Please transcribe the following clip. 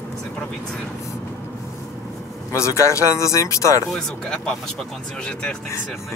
Sempre ouvi dizer. Mas o carro já andas a emprestar. Pois, o carro, pá, mas para conduzir um GTR tem que ser, né?